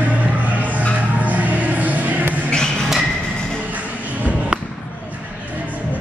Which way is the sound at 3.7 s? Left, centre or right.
Right.